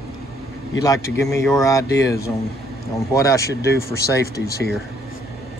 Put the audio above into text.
You'd like to give me your ideas on what I should do for safeties here.